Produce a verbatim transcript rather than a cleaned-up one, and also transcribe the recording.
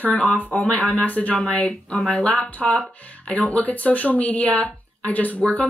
Turn off all my iMessage on my on my laptop. I don't look at social media. I just work on